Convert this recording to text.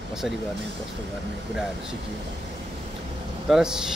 कसरी गर्ने, कस्तो गर्ने कुराहरू सिकियो। तर।